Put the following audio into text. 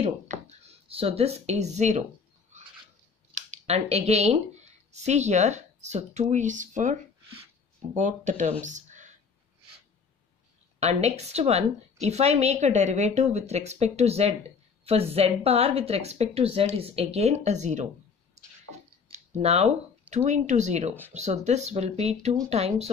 So this is 0. And again, see here, so 2 is for both the terms. And next one, if I make a derivative with respect to z, for z bar with respect to z is again a 0. Now 2 into 0. So this will be 2 times